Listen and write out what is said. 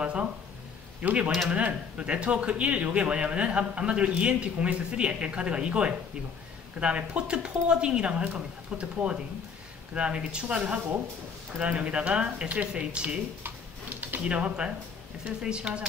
와서 요게 뭐냐면은 네트워크 1 요게 뭐냐면은 한마디로 enp0s3 랜카드가 이거예요. 이거. 그 다음에 port forwarding이라고 할 겁니다. Port forwarding. 그 다음에 이렇게 추가를 하고 그 다음에 여기다가 SSH B라고 할까요? SSH로 하자.